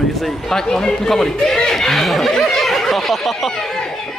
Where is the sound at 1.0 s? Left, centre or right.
Centre.